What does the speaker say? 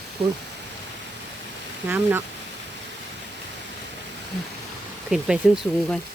พู้น งามเนาะ ขึ้นไปสูงๆ ก่อน